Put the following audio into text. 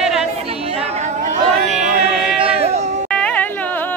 रसिया।